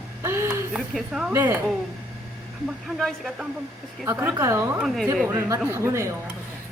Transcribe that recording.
이렇게 해서 네. 한번 한가위 씨가 또 한번 보시겠어요? 아, 그럴까요? 네, 제가 오늘 맛 다 보네요.